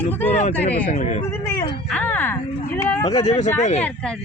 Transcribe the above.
30 ரூபா சின்ன பசங்களுக்கு. ஓகே, ஜெபேஷ் உட்காரு. இருக்காது.